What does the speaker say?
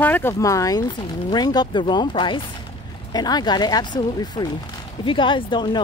Product of mine ring up the wrong price, and I got it absolutely free. If you guys don't know,